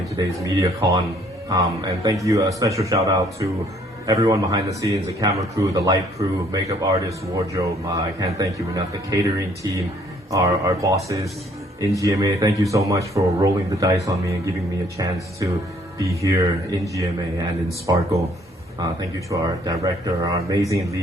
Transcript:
Today's MediaCon. And thank you, a special shout out to everyone behind the scenes, the camera crew, the light crew, makeup artists, wardrobe. I can't thank you enough. The catering team, our bosses in GMA. Thank you so much for rolling the dice on me and giving me a chance to be here in GMA and in Sparkle. Thank you to our director, our amazing lead.